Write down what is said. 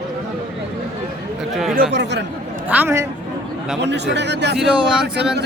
একটু ভিডিও করেন। দাম হে। নাম্বারটা 017।